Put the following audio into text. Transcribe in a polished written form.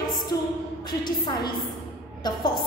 To criticize the